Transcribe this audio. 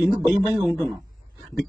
ఎందుకు భయం భయంగా ఉంటున్నాం?